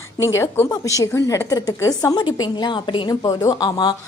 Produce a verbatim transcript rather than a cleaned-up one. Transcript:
நீங்க கும்பாபிஷேகம் நடத்துறதுக்கு சம்மதிப்பீங்களா அப்படின்னு போதும். ஆமா.